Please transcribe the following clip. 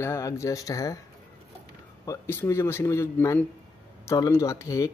है, एडजस्ट है। और इसमें जो मशीन में जो मेन प्रॉब्लम जो आती है एक।